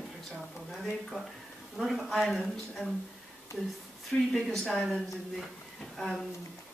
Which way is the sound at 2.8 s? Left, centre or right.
Centre.